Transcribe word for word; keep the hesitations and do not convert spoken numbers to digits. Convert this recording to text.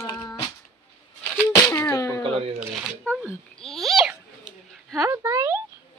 पण कलर. हा बाई.